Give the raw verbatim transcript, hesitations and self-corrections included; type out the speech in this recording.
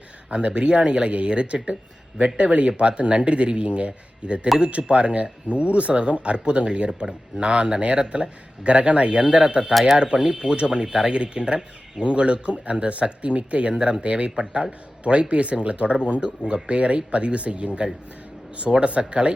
அந்த பிரியாணி இலையை எரிச்சிட்டு வெட்ட வெளியை பார்த்து நன்றி தெரிவிங்க. இதை தெரிவித்து பாருங்க, நூறு சதவீதம் அற்புதங்கள் ஏற்படும். நான் அந்த நேரத்தில் கிரகண எந்திரத்தை தயார் பண்ணி பூஜை பண்ணி தர இருக்கின்றேன். உங்களுக்கும் அந்த சக்தி மிக்க எந்திரம் தேவைப்பட்டால் தொலைபேசி எண்களை தொடர்பு கொண்டு உங்கள் பேரை பதிவு செய்யுங்கள். சோடசக்கலை.